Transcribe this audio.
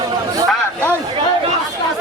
হ্যাঁ।